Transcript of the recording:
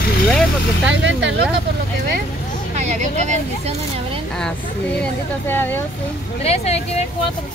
Si llueve porque está Ay, Brenda loca por lo que ve. Ay, ya vio qué bendición, doña Brenda. Así sí, bendito sea Dios, sí. 13, aquí ve 4.